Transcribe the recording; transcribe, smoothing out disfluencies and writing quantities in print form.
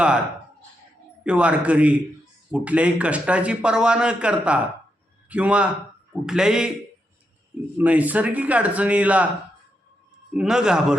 हे वारकरी कुठल्याही कष्टाची पर्वा न करता किंवा कुठल्याही नैसर्गिक अडचणीला न घाबरता.